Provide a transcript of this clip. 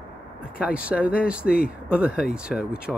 Okay, so there's the other heater which I